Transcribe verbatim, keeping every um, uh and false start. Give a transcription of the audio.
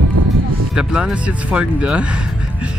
Der Plan ist jetzt folgender.